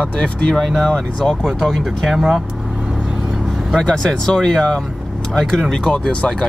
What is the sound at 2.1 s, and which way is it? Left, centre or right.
Speech, centre.